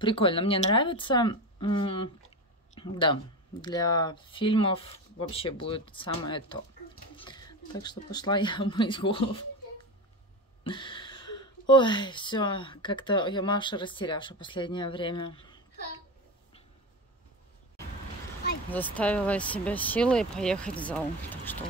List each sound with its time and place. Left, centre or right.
0.0 s speech: centre
10.6 s speech: centre
18.7 s speech: centre